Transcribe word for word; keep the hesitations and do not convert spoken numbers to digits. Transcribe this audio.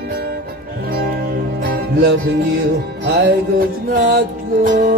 Loving you, I could not go.